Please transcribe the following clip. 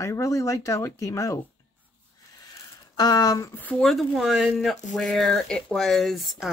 I really liked how it came out. For the one where it was